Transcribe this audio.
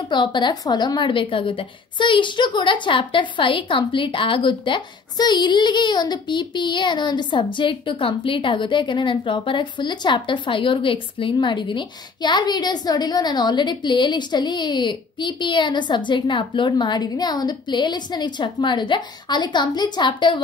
ಪ್ರಾಪರಾಗಿ follow ಮಾಡಬೇಕಾಗುತ್ತೆ. So ಇಷ್ಟು ಕೂಡ ಚಾಪ್ಟರ್ 5 ಕಂಪ್ಲೀಟ್ ಆಗುತ್ತೆ. ಸೊ ಇಲ್ಲಿಗೆ ಈ ಒಂದು PPA ಅನ್ನೋ ಒಂದು ಸಬ್ಜೆಕ್ಟು ಕಂಪ್ಲೀಟ್ ಆಗುತ್ತೆ. ಯಾಕಂದರೆ ನಾನು ಪ್ರಾಪರಾಗಿ ಫುಲ್ ಚಾಪ್ಟರ್ 5ವರೆಗೂ ಎಕ್ಸ್ಪ್ಲೈನ್ ಮಾಡಿದ್ದೀನಿ. ಯಾರು ವೀಡಿಯೋಸ್ ನೋಡಿಲ್ವೋ, ನಾನು ಆಲ್ರೆಡಿ ಪ್ಲೇ ಲಿಸ್ಟಲ್ಲಿ PPA ಅನ್ನೋ ಸಬ್ಜೆಕ್ಟ್ನ ಅಪ್ಲೋಡ್ ಮಾಡಿದ್ದೀನಿ. ಆ ಒಂದು ಪ್ಲೇ ಲಿಸ್ಟ್ನ ನೀವು ಚೆಕ್ ಮಾಡಿದ್ರೆ ಅಲ್ಲಿ ಕಂಪ್ಲೀಟ್ ಚಾಪ್ಟರ್